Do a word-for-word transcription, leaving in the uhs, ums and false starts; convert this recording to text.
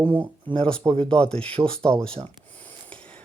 Не розповідати, що сталося.